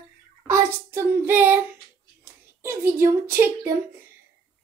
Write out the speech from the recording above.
Açtım ve ilk videomu çektim.